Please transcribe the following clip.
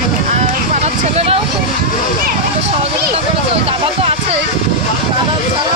আর পাড়ার ছেলেরাও খুব আমাদের সহযোগিতা করেছে। ওই দাদা তো আছেই, দাদা ছাড়াও।